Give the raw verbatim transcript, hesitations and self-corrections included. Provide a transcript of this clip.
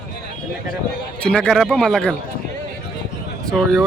చిన్న కర్రప్ప, మల్లకల్. సో.